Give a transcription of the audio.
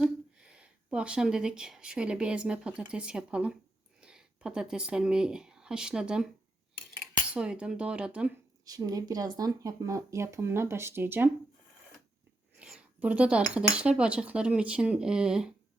Bu akşam dedik şöyle bir ezme patates yapalım. Patateslerimi haşladım, soydum, doğradım. Şimdi birazdan yapımına başlayacağım. Burada da arkadaşlar bacaklarım için.